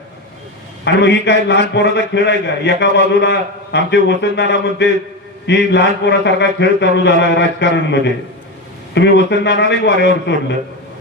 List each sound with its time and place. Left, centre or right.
0.9 s a man's voice: left